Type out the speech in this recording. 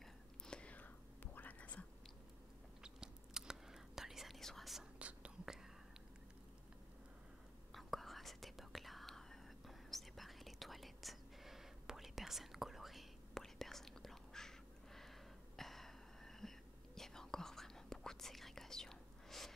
pour la NASA. Dans les années 60, donc encore à cette époque-là, on séparait les toilettes pour les personnes colorées, pour les personnes blanches. Il y avait encore vraiment beaucoup de ségrégation.